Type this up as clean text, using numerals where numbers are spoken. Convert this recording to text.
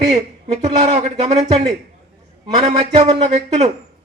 మిత్రులారా, ఒకటి గమనించండి, మన మధ్య ఉన్న వ్యక్తులు.